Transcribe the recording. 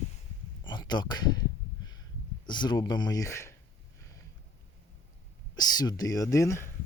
Отак. Зробимо їх сюди один.